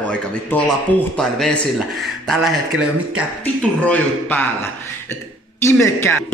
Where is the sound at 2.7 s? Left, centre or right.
Right.